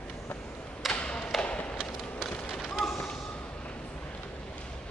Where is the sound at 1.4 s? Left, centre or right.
Left.